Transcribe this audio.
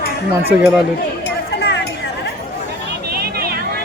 माणसं घ्यायला आले.